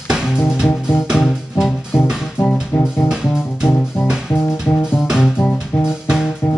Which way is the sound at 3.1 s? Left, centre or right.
Centre.